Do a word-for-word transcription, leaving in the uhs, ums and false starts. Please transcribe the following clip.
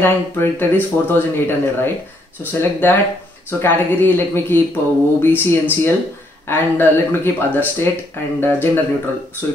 Rank predicted is four thousand eight hundred, right? So select that. So category, let me keep O B C N C L, and uh, let me keep other state and uh, gender neutral. So